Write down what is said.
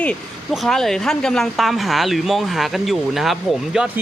ลูกค้าหลายท่านกำลังตามหาหรือมองหากันอยู่นะครับผมยอด